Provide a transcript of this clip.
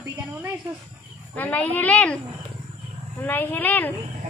Nanay Helen. Nanay Helen.